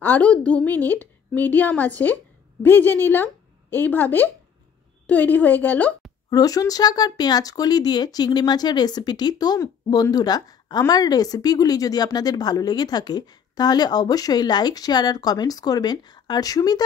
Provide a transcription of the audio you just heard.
আরও 2 minute medium আছে ভেজে নিলাম। এইভাবে তৈরি হয়ে গেল রসুন শাক আর পেঁয়াজকলি দিয়ে চিংড়ি মাছের রেসিপিটি। তো বন্ধুরা, আমার রেসিপিগুলি যদি আপনাদের ভালো লেগে থাকে তাহলে অবশ্যই লাইক, শেয়ার আর কমেন্টস করবেন। আর সুমিতা।